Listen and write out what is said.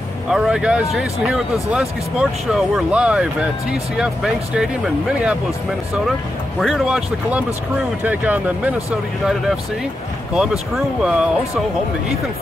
All right, guys, Jason here with the Zaleski Sports Show. We're live at TCF Bank Stadium in Minneapolis, Minnesota. We're here to watch the Columbus Crew take on the Minnesota United FC. Columbus Crew also home to Ethan.